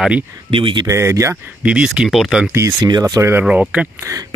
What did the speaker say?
Di Wikipedia, di dischi importantissimi della storia del rock.